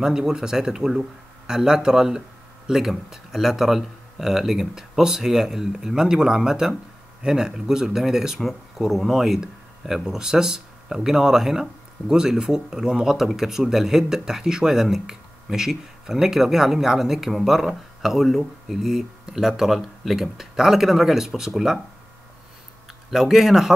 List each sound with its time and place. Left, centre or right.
0.0 s speech: centre
23.0 s speech: centre